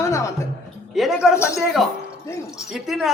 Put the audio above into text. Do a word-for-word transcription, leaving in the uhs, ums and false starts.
நான் வந்தேன். எனக்கு ஒரு சந்தேகம். இத்தனை.